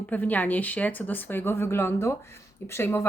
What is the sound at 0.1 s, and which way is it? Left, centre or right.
Speech, left.